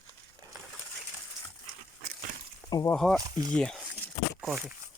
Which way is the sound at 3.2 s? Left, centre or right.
Right.